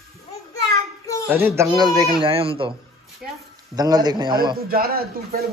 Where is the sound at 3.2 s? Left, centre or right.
Centre.